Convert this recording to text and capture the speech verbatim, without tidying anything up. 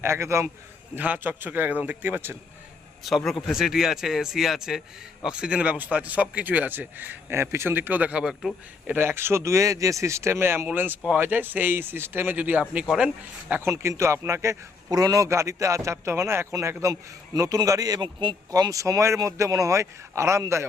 একদম ঝাঁ চকচকে একদম দেখতেই পাচ্ছেন, সব রকম ফেসিলিটি আছে, এসি আছে, অক্সিজেনের ব্যবস্থা আছে, সব কিছুই আছে। আহ, পিছন দিকটাও দেখাবো একটু। এটা একশো দুয়ে যে সিস্টেমে অ্যাম্বুলেন্স পাওয়া যায় সেই সিস্টেমে যদি আপনি করেন, এখন কিন্তু আপনাকে পুরনো গাড়িতে আর চাপতে হবে না, এখন একদম নতুন গাড়ি এবং খুব কম সময়ের মধ্যে মনে হয় আরামদায়ক।